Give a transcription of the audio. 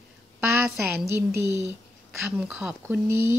ป้าแสนยินดีคำขอบคุณนี้